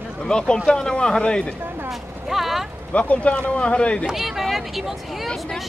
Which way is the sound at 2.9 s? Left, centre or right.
Left.